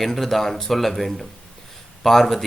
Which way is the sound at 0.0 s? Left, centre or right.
Centre.